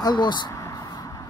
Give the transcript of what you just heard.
Алос.